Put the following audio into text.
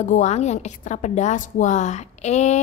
Goang yang ekstra pedas. Wah,